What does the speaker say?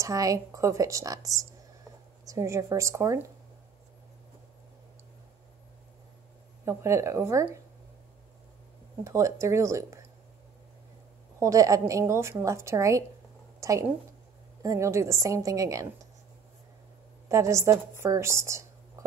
Tie clove hitch knots. So here's your first cord. You'll put it over and pull it through the loop. Hold it at an angle from left to right, tighten, and then you'll do the same thing again. That is the first.